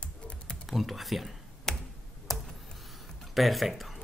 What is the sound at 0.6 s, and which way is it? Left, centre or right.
Speech, centre.